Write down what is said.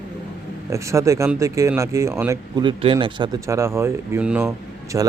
একসাথে এখান থেকে নাকি অনেকগুলি ট্রেন একসাথে ছাড়া হয় বিভিন্ন জেলা।